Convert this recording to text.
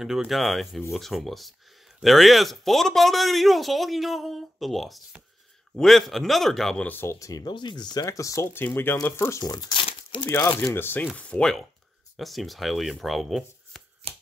To a guy who looks homeless. There he is! The Lost. With another Goblin Assault team. That was the exact assault team we got in the first one. What are the odds of getting the same foil? That seems highly improbable.